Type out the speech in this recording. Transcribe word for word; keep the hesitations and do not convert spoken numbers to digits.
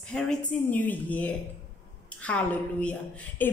Prosperity New Year. Hallelujah. A